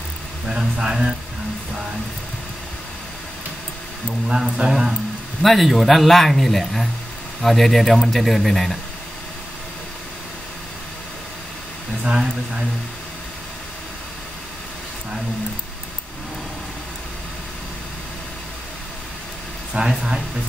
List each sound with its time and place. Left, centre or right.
0.5 s speech: centre
4.3 s a man's voice: centre
19.7 s speech: centre